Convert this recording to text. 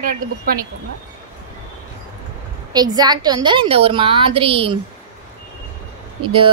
எடுத்து புக் பண்ணிக்கோங்க. எக்ஸாக்ட் வந்து இந்த ஒரு மாதிரி இது.